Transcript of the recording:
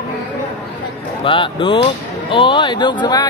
បាទឌូកអូយឌូកស្វា។